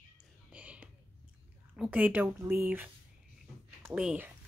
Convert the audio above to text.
Okay, don't leave. Leave.